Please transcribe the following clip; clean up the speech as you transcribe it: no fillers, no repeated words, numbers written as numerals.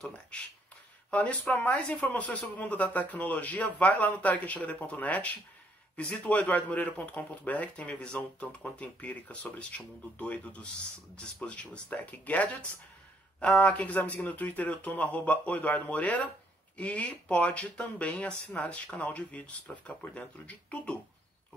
Falar nisso, para mais informações sobre o mundo da tecnologia, vai lá no targethd.net, visita o eduardomoreira.com.br, que tem minha visão tanto quanto empírica sobre este mundo doido dos dispositivos tech e gadgets. Quem quiser me seguir no Twitter, eu estou no @oeduardomoreira. E pode também assinar este canal de vídeos para ficar por dentro de tudo.